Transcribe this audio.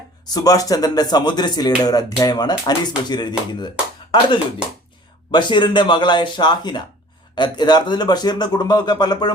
സുഭാഷ് ചന്ദ്രന്റെ സമുദ്രശിലയുടെ ഒരു അധ്യായമാണ് അനീസ് ബഷീർ എഴുതിയിരിക്കുന്നത്. അടുത്ത ചോദ്യം, ബഷീറിന്റെ മകളായ ഷാഹിന. യഥാർത്ഥത്തിൽ ബഷീറിന്റെ കുടുംബമൊക്കെ പലപ്പോഴും